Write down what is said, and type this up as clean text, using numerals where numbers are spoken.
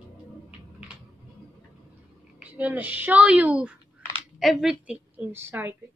I'm gonna show you everything inside.